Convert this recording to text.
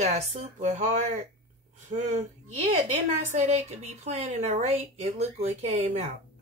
Got super hard. Yeah, didn't I say they could be planning a rape? And look what came out.